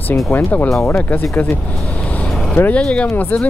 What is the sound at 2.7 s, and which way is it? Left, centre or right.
Speech, left.